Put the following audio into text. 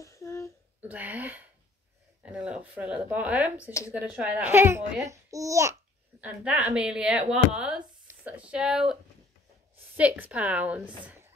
There. And a little frill at the bottom. So she's going to try that on for you. Yeah. And that, Amelia, was, let's show, £6.